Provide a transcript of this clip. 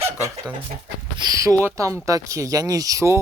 Как-то. Що там таке? Я нічого.